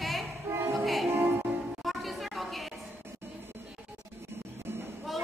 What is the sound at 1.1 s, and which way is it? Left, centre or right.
Music, right.